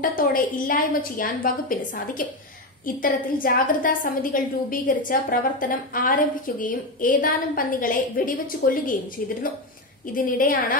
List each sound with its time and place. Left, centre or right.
0.0 s a woman's voice: left
10.1 s a woman's voice: left